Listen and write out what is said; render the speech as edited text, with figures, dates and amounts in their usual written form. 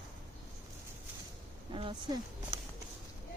আর আছে।